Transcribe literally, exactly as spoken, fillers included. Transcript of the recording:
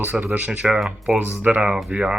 Serdecznie Cię pozdrawiam.